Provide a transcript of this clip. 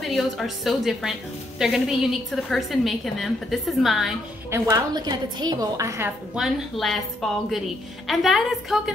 Videos are so different. They're gonna be unique to the person making them, but this is mine. And while I'm looking at the table, I have one last fall goodie, and that is coconut.